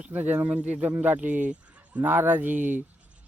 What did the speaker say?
कृष्ण जन्मंती दमदाटी, नाराजी.